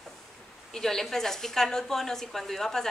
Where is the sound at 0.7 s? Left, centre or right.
Centre.